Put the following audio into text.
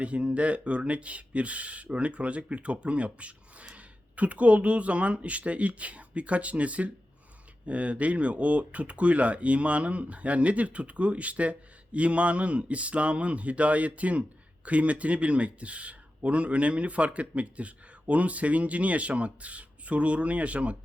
Tarihinde örnek olacak bir toplum yapmış. Tutku olduğu zaman işte ilk birkaç nesil değil mi, o tutkuyla imanın, yani nedir tutku? İşte imanın, İslam'ın, hidayetin kıymetini bilmektir. Onun önemini fark etmektir. Onun sevincini yaşamaktır. Sururunu yaşamaktır.